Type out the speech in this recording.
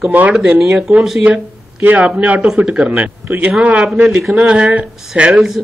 Command देनी है, कौन सी है कि आपने ऑटो फिट करना है। तो यहाँ आपने लिखना है सेल्स।